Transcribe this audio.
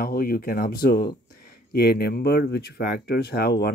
Now you can observe a number which factors have 1